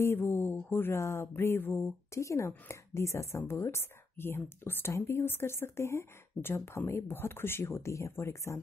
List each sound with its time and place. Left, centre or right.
0.0 s speech: left
2.1 s speech: left